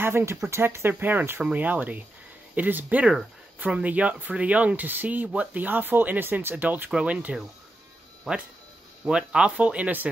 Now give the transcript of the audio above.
Having to protect their parents from reality. It is bitter for the young to see what the awful innocence adults grow into. What? What awful innocence.